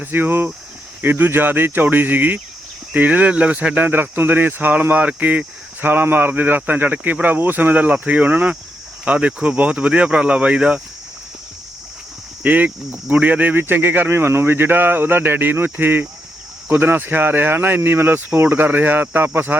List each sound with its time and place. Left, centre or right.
0.0 s speech: right; by 10.8 s centre
12.4 s speech: right